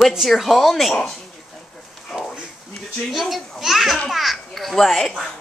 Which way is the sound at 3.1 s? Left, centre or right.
Centre.